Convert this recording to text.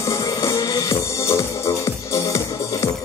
(no speech)